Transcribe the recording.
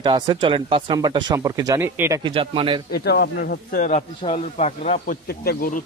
আছে, চলেন 5 নাম্বারটা সম্পর্কে জানি। এটা কি জাতমানের? এটাও আপনার হচ্ছে রাতি শাহলের পাকড়া। প্রত্যেকটা গরু।